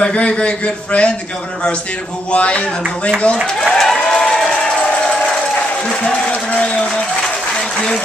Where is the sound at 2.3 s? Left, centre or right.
Left.